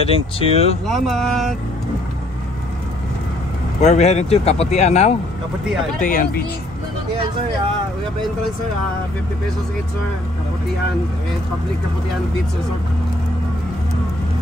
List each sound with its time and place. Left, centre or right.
0.0 s speech: left
0.8 s speech: centre
3.8 s speech: left